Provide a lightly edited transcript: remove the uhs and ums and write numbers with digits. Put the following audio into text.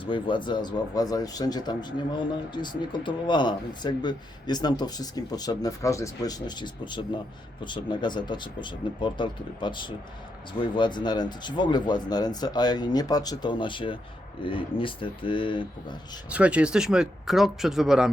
Złej władzy, a zła władza jest wszędzie tam, gdzie nie ma ona, gdzie jest niekontrolowana, więc jakby jest nam to wszystkim potrzebne, w każdej społeczności jest potrzebna gazeta, czy potrzebny portal, który patrzy złej władzy na ręce, czy w ogóle władzy na ręce, a jak jej nie patrzy, to ona się niestety pogarsza. Słuchajcie, jesteśmy krok przed wyborami.